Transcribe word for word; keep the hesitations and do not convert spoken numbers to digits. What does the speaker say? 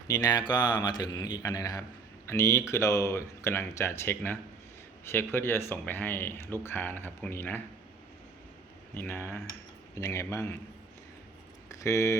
นี่นะก็มาถึงอีกอันนึงนะครับ อันนี้คือเรากำลังจะเช็คนะ เช็คเพื่อที่จะส่งไปให้ลูกค้านะครับพรุ่งนี้นะ นี่นะ เป็นยังไงบ้าง คือ